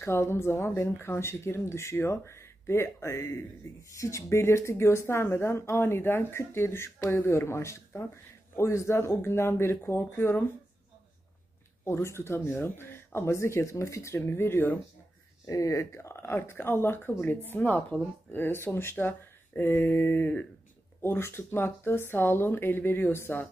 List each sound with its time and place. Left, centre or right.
0.0 s speech: left
11.8 s speech: left
15.4 s speech: left